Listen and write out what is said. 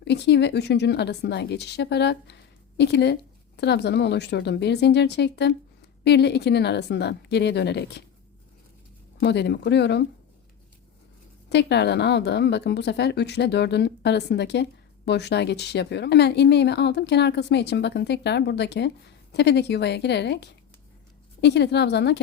2 ve 3'üncünün arasından geçiş yaparak ikili trabzanımı oluşturdum. Bir zincir çektim. 1 ile 2'nin arasından geriye dönerek modelimi kuruyorum. Tekrardan aldım. Bakın bu sefer 3 ile 4'ün arasındaki boşluğa geçiş yapıyorum. Hemen ilmeğimi aldım. Kenar kısmı için bakın tekrar buradaki tepedeki yuvaya girerek ikili trabzanla.